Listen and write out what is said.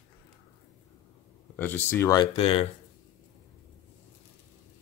As you see right there.